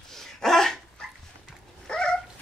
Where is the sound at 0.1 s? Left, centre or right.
Centre.